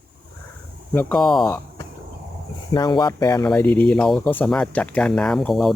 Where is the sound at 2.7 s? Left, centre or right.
Centre.